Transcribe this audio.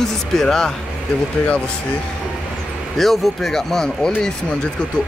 Vamos esperar, eu vou pegar você. Eu vou pegar... Mano, olha isso, mano, do jeito que eu tô.